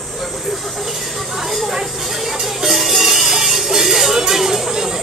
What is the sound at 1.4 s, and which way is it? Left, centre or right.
Music, centre.